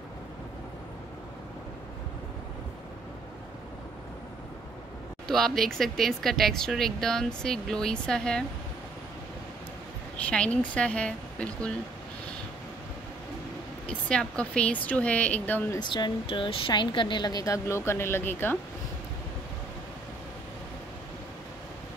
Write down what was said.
तो आप देख सकते हैं इसका टेक्सचर एकदम से ग्लोई सा है, शाइनिंग सा है बिल्कुल। इससे आपका फेस जो है एकदम इंस्टेंट शाइन करने लगेगा, ग्लो करने लगेगा।